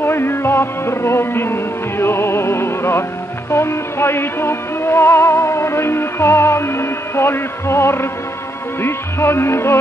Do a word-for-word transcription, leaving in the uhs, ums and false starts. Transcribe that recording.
Il labbro t'infiora, non sai tu quale incanto al cor si sente.